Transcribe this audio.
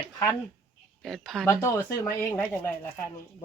8,000 8,000 บาโต้ซื้อมาเองได้จังไดราคานี้